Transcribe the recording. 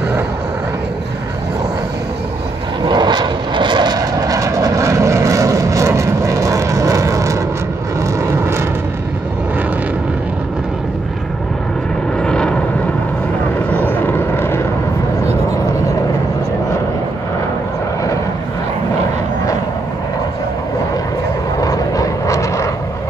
(no speech)